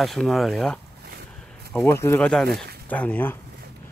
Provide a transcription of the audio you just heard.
From earlier. I was going to go down here.